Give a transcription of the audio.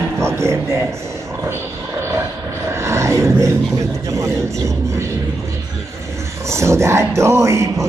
Forgiveness. I will put guilt in you, so that though evil.